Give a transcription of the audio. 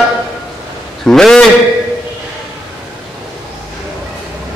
Sngewbha.